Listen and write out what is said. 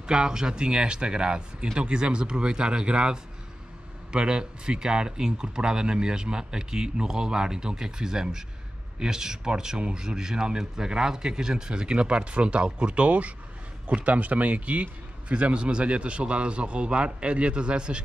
O carro já tinha esta grade, então quisemos aproveitar a grade para ficar incorporada na mesma aqui no rollbar. Então o que é que fizemos? Estes suportes são os originalmente da grade. O que é que a gente fez? Aqui na parte frontal cortou-os, cortamos também aqui, fizemos umas alhetas soldadas ao rollbar, alhetas essas.